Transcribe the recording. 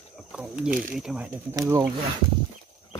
Con gì đây các bạn, được con cá rô các bạn.